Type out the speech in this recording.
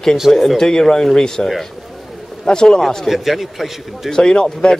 Into it and do your own research. Yeah. That's all I'm asking. The only place you can do. So you're not prepared